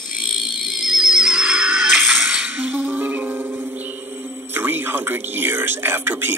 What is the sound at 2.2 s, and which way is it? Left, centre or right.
Music, centre.